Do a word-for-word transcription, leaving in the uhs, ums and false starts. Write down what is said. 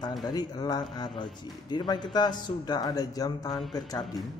Tangan dari Elang Arloji. Di depan kita sudah ada jam tangan Pierre Cardin.